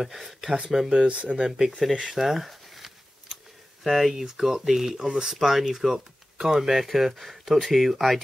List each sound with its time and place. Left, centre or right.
0.6 s speech: centre
1.0 s speech: right
2.0 s a sound: centre
3.8 s speech: centre
6.3 s speech: centre
6.8 s speech: centre